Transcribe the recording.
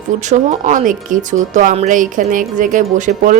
Food সহ অনেক কিছু। তো আমরা এখানে এক জায়গায় বসে পড়লাম।